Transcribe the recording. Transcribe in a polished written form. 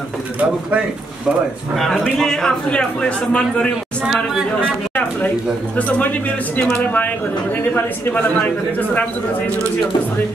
हामीले आफूले आफूलाई सम्मान गऱ्यौँ, सम्मान आफूलाई। जस्तो मैले मेरो सिनेमालाई माया गरेँ भने, नेपाली सिनेमालाई माया गरेँ, जस्तो रामचन्द्रजी, रोजीहरू जस्तोले।